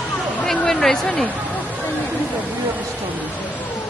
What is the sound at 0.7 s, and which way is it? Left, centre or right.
Speech, centre.